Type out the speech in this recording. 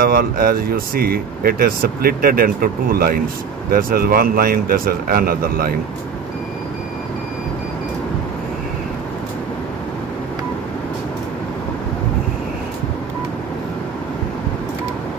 Level, as you see, it is splitted into two lines. This is one line, this is another line.